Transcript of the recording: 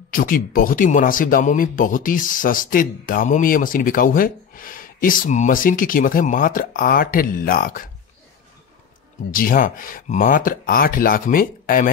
जो कि बहुत ही मुनासिब दामों में, बहुत ही सस्ते दामों में ये मशीन बिकाऊ है। इस मशीन की कीमत है मात्र 8 लाख। जी हाँ, मात्र 8 लाख में।